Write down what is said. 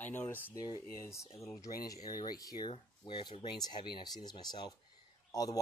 I noticed there is a little drainage area right here where if it rains heavy, and I've seen this myself, all the